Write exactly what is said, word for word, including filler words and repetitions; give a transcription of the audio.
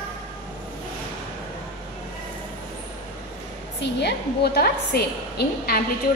See here, both are same in amplitude.